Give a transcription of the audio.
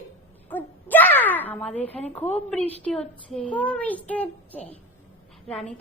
আমাদের এখানে খুব বৃষ্টি হচ্ছে। খুব বৃষ্টি হচ্ছে। রানী।